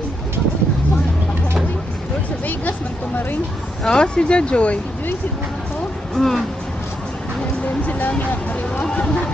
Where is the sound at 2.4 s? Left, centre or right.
Left.